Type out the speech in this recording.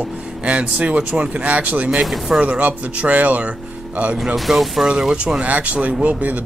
and see which one can actually make it further up the trail or you know, go further, which one actually will be the